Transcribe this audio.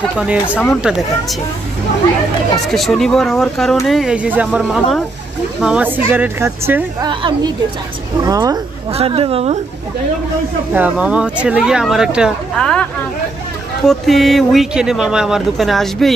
দোকানের সামনটা দেখাচ্ছি। আজকে শনিবার হওয়ার কারণে এই যে আমার মামা সিগারেট খাচ্ছে। মামা ওখানে মামা, হ্যাঁ, মামা হচ্ছে লেগে আমার একটা প্রতি উইকেন্ডে মামা আমার দোকানে আসবেই।